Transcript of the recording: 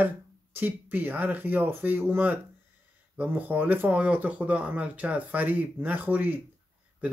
هر تیپی، هر قیافه اومد و مخالف آیات خدا عمل کرد، فریب نخورید.